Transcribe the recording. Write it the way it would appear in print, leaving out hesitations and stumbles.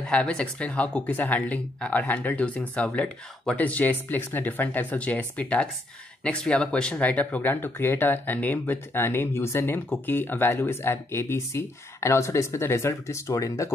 Have is explain how cookies are handled using servlet. What is JSP? Explain the different types of JSP tags. Next, we have a question, write a program to create a name with a name, username, cookie value is ABC, and also display the result which is stored in the cookie.